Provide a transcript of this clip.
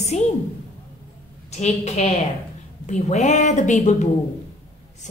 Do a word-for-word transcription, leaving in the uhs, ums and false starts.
Seen. Take care, beware the Beebleboo.